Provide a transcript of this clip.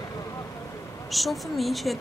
Shumë fëmijë që.